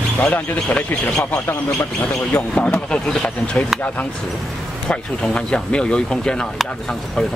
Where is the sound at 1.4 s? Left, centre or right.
Left.